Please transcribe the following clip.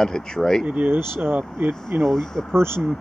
Right? It is. You know, a person.